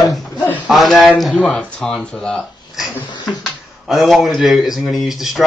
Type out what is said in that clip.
And then You won't have time for that. And then what I'm going to do is I'm going to use Distract.